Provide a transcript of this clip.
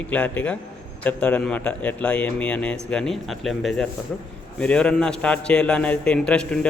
క్లారిటీగా చెప్తాడనమాట, ఎట్లా ఏమి అనేసి. కానీ అట్లేం బేజారు పడరు. మీరు ఎవరన్నా స్టార్ట్ చేయాలనేది ఇంట్రెస్ట్ ఉండే.